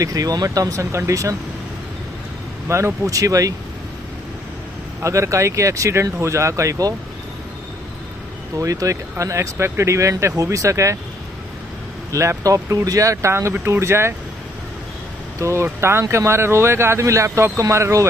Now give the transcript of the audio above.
लिख रही वो मैं terms and condition. मैंने पूछी भाई अगर कहीं के एक्सीडेंट हो जाए कहीं को तो ये तो एक अनएक्सपेक्टेड इवेंट है, हो भी सके, लैपटॉप टूट जाए, टांग भी टूट जाए, तो टांग के मारे रोवेगा आदमी, लैपटॉप के मारे रोवे।